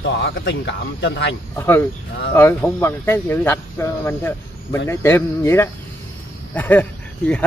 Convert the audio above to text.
Tỏ cái tình cảm chân thành. Ừ, không bằng cái sự thật mình đi tìm vậy đó.